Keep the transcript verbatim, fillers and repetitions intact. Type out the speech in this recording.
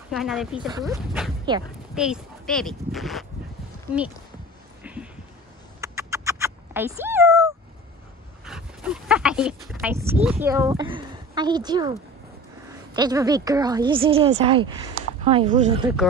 You want another piece of food? Here, baby, baby. Me. I see you. I, I see you. I do. That's a big girl. You see this? Hi. Hi, who's a big girl?